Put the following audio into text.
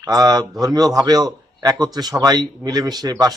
ধর্মীয়ভাবেও একত্রে সবাই মিলেমিশে বাস।